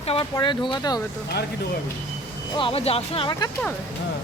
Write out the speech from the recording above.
আবার পরে ঢোকাতে হবে তো। আর কি ঢোকাবি? ও, আবার যাওয়ার সময় আবার কাটতে হবে। হ্যাঁ।